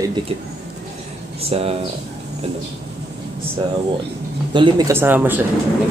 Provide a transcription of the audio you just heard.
Idikit sa ano, sa wall. Actually, may kasama siya. May